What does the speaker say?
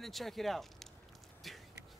And check it out.